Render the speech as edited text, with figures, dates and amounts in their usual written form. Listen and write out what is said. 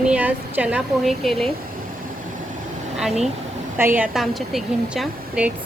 मी आज चना पोहे केले आणि ताई आता आमच्या तिघींच्या प्लेट्स.